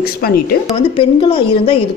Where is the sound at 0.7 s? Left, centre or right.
Left.